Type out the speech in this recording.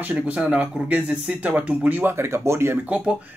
Ni kuhusiana na wakurugenzi sita watumbuliwa katika bodi ya mikopo.